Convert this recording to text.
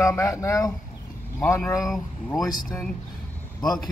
I'm at now, Monroe, Royston, Buckhead.